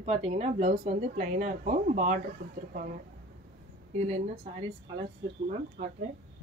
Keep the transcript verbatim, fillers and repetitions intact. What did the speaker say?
பார்த்தீங்கன்னா ப்ளவுஸ் வந்து ப்ளைனாக இருக்கும், பார்டர் கொடுத்துருப்பாங்க. இதில் என்ன சாரீஸ் கலர்ஸ் இருக்கு மேம் காட்டுறேன்.